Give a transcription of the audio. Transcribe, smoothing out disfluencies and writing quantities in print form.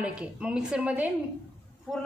की मग मिक्सरमध्ये पूर्ण.